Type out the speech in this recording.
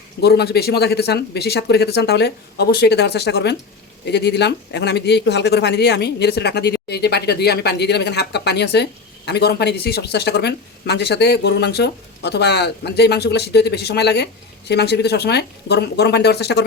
গরুর মাংস বেশি মজা খেতে চান, বেশি স্বাদ করে খেতে চান, তাহলে অবশ্যই এটা দেওয়ার চেষ্টা করবেন। এই যে দিয়ে দিলাম। এখন আমি দিয়ে একটু হালকা করে পানি দিয়ে আমি নেড়ে চেড়ে ঢাকনা দিয়ে দিই। এই যে বাটিটা দিয়ে আমি পানি দিয়ে দিলাম, এখানে হাফ কাপ পানি আছে। আমি গরম পানি দিচ্ছি। সব চেষ্টা করবেন মাংসের সাথে গরুর মাংস অথবা মানে যেই মাংসগুলো সিদ্ধ হতে বেশি সময় লাগে সেই মাংসের ভিতরে সবসময় গরম গরম পানি দেওয়ার চেষ্টা করবেন।